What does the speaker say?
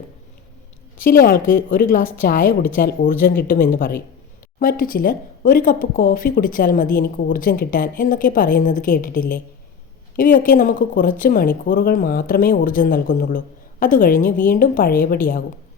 ചില ആൾക്ക് ഒരു ഗ്ലാസ് ചായ കുടിച്ചാൽ ഊർജം കിട്ടുമെന്ന് പറയും. മറ്റു ചിലർ ഒരു കപ്പ് കോഫി കുടിച്ചാൽ മതി എനിക്ക് ഊർജം കിട്ടാൻ എന്നൊക്കെ പറയുന്നത് കേട്ടിട്ടില്ലേ? ഇവയൊക്കെ നമുക്ക് കുറച്ച് മണിക്കൂറുകൾ മാത്രമേ ഊർജം നൽകുന്നുള്ളൂ. അതുകഴിഞ്ഞ് വീണ്ടും പഴയപടിയാകും.